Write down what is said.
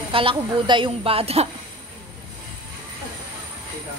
Kala ko Buddha yung bata.